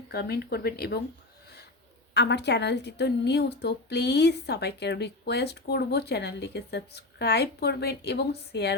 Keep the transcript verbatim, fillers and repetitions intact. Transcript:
Comment করবেন এবং আমার চ্যানেলটি তো নিউ, তো প্লিজ সবাইকে রিকোয়েস্ট করব চ্যানেলটিকে সাবস্ক্রাইব করবেন এবং শেয়ার।